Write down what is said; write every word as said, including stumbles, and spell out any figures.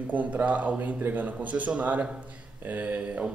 Encontrar alguém entregando na concessionária, é,